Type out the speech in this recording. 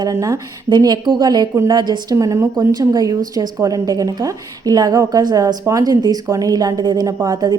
దీన్ని ఎక్కువగా లేకుండా జస్ట్ మనము కొంచెంగా యూజ్ చేసుకోవాలంటే కనుక ఇలాగా ఒక స్పాంజ్ని తీసుకొని ఇలాంటిది ఏదైనా పాతది.